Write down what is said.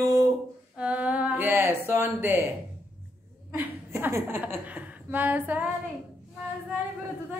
You. Ah. Yes, Sunday. Masani, Masani, pero tú estás.